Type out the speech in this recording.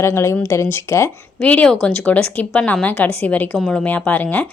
விவரங்களையும் தெரிஞ்சுக்க வீடியோவை கொஞ்சம் கூட ஸ்கிப் பண்ணாமல் கடைசி வரைக்கும் முழுமையாக பாருங்கள்.